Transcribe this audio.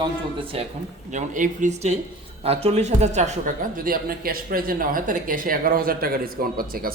চলতেছে এখন। যেমন এই ফ্রিজটাই 40,400 টাকা, যদি আপনার ক্যাশ প্রাইজে নেওয়া হয় তাহলে ক্যাশে 11,000 টাকা ডিসকাউন্ট পাচ্ছে।